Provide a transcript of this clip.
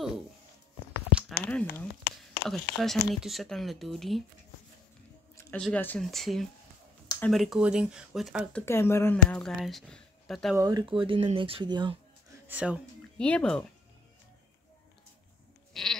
I don't know. Okay, first I need to sit on the duty. As you guys can see, I'm recording without the camera now, guys. But I will record in the next video. So, yeah, bo.